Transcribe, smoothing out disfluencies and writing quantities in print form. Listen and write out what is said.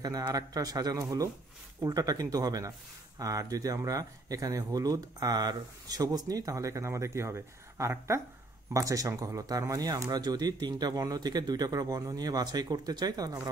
এখানে আর একটা সাজানো হলো, উল্টাটা কিন্তু হবে না। আর যদি আমরা এখানে হলুদ আর সবুজ নিই তাহলে এখানে আমাদের কি হবে, আর একটা বাছাই সংখ্যা হলো। তার মানে আমরা যদি তিনটা বর্ণ থেকে দুইটা করে বর্ণ নিয়ে বাছাই করতে চাই তাহলে আমরা